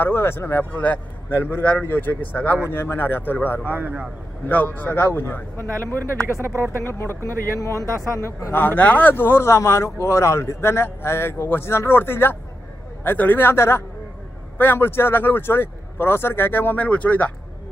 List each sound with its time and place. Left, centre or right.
0.0 s speech: left
1.4 s a man's voice: left
2.6 s speech: left
3.6 s a man's voice: right
4.4 s speech: left
6.2 s speech: right
6.8 s speech: left
8.5 s speech: left